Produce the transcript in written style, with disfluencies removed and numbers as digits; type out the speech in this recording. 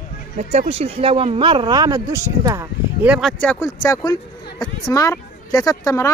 ما تاكلش الحلاوة مرة، ما تدوش حداها. الا بغات تاكل تاكل التمر، ثلاثة التمرات.